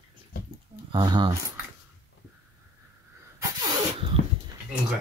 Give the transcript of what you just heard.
Uh-huh. Okay.